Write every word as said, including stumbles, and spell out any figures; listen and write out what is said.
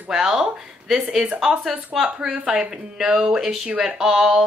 Well, this is also squat proof. I have no issue at all.